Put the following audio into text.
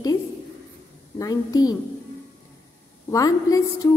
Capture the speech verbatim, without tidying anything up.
It is nineteen. one plus two.